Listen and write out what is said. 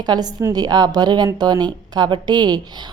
కలుస్తుంది ఆ బరువెంతో అని. కాబట్టి.